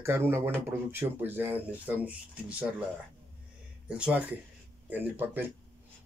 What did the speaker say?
Sacar una buena producción, pues ya necesitamos utilizar el soaje en el papel.